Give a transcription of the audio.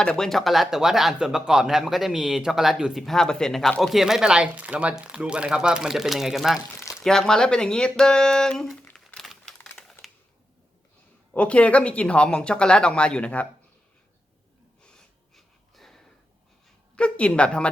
Double ช็อกโกแลตแต่ว่าถ้าอ่านส่วนประกอบนะครับมันก็จะมีช็อกโกแลตอยู่ 15%นะครับโอเคไม่เป็นไร เรามาดูกันนะครับว่ามันจะเป็นยังไงกันบ้างแกะออกมาแล้วเป็นอย่างนี้ตึง โอเคก็มีกลิ่นหอมของช็อกโกแลตออกมาอยู่นะครับ ก็กลิ่นแบบธรรม